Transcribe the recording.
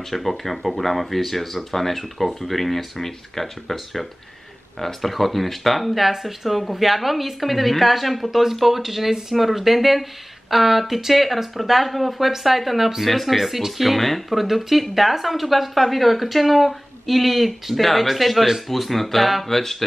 Че Бог има по-голяма визия за това нещо, отколкото дори ние самите, така че предстоят страхотни неща. Да, също го вярвам и искаме да ви кажем по този повод, че Genesis има рожден ден. Тече разпродажба в уебсайта на абсолютно всички продукти. Да, само че когато това видео е качено или ще е вече ще е пусната, да. Вече ще